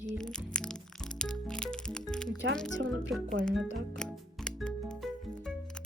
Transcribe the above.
Ділі. Ну, тягнеться воно прикольно, так?